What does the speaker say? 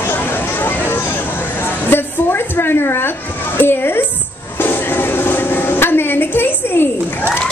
The fourth runner-up is Amanda Casey.